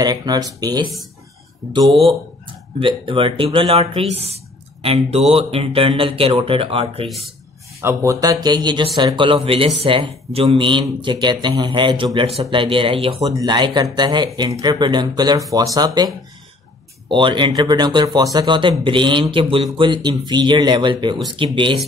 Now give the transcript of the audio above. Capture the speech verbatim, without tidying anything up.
Arachnoid space, दो vertebral arteries and दो internal carotid arteries. अब होता क्या, ये जो सर्कल ऑफ विलिस है, जो मेन क्या कहते हैं है जो ब्लड सप्लाई दे रहा है, ये खुद लाई करता है इंटरपेडंकुलर फॉसा पे। और इंटरपेडंकुलर फॉसा क्या होता है, ब्रेन के बिल्कुल इंफीरियर लेवल पे, उसकी बेस।